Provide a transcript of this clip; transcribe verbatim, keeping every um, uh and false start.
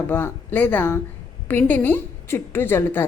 లేదా పిండిని చుట్టూ జల్లుతారు.